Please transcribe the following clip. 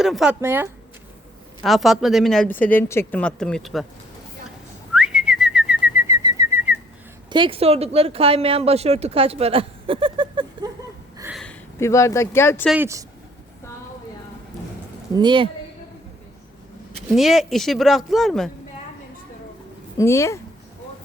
Fatma'ya. Aa, Fatma demin elbiselerini çektim attım YouTube'a. Tek sordukları kaymayan başörtü kaç para? Bir bardak gel çay iç. Sağ ol ya. Niye? Niye işi bıraktılar mı? Beğenmemişler onu. Niye?